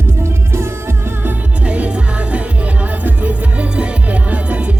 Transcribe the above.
ชัยชาชัยอาชัยชัยชัยอาชัย